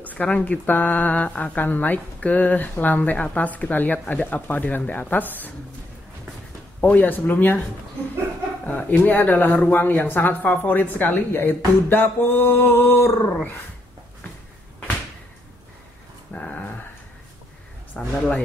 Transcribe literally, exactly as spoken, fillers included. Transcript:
Sekarang kita akan naik ke lantai atas, kita lihat ada apa di lantai atas. Oh ya, sebelumnya ini adalah ruang yang sangat favorit sekali, yaitu dapur. Nah, standar lah.